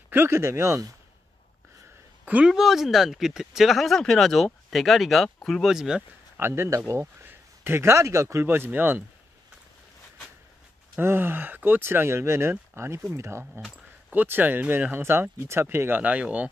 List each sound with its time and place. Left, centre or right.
0.1 s speech: right
2.4 s speech: centre
6.3 s speech: right
11.0 s speech: right
16.0 s speech: centre